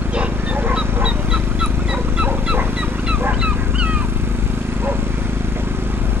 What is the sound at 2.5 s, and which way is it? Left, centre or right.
Fowl, right.